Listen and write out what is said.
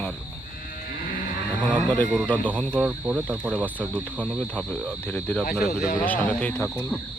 এখন আপনার এই গরুটা দহন করার পরে তারপরে বাচ্চার দুধ খাওয়ানো হবে। ধাপে ধীরে ধীরে আপনারা ভিডিওগুলোর সাথেই থাকুন।